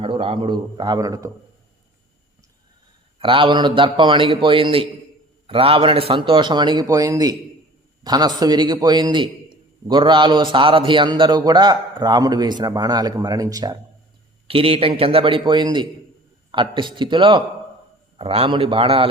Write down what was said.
రాముడు రావణుడితో. రావణుడు దర్పం అణిగిపోయింది, రావణుడి సంతోషం అణిగిపోయింది, ధనస్సు విరిగిపోయింది, గుర్రాలు సారథి అందరూ కూడా రాముడు వేసిన బాణాలకి మరణించారు. కిరీటం కింద పడిపోయింది. అట్టి స్థితిలో రాముడి బాణాలు.